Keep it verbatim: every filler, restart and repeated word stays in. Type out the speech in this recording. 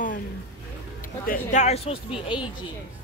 Um, that, that are supposed to be aging.